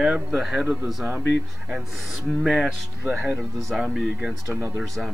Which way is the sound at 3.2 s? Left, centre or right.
Centre.